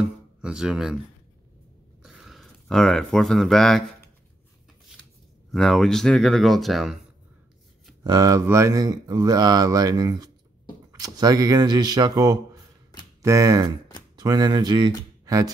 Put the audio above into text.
Let's zoom in. Alright, four from the back. Now we just need to go to Gold Town. Lightning, Psychic Energy, Shuckle, Dan, Twin Energy,